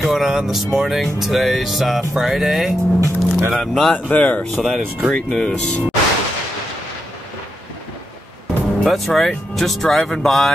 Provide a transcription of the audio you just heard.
Going on this morning? Today's Friday, and I'm not there, so that is great news. That's right, just driving by.